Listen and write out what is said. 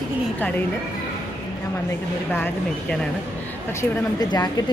ഈ കടയിൽ ഞാൻ വന്നേക്കുന്ന ഒരു ബാഗ് മേടിക്കാനാണ്. പക്ഷേ ഇവിടെ നമുക്ക് ജാക്കറ്റ്.